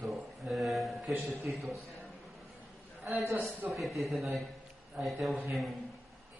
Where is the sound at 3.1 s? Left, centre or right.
Centre.